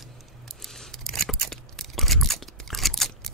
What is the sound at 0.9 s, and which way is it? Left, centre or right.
Scissors, right.